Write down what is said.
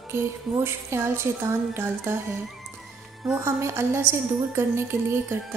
कि वो ख़याल शैतान डालता है, वो हमें अल्लाह से दूर करने के लिए करता।